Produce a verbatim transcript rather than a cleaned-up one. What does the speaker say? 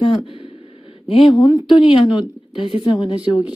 さん。ね、本当にあの、大切なお話をお聞